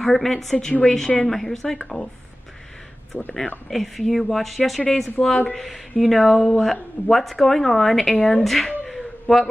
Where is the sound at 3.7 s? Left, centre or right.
Centre.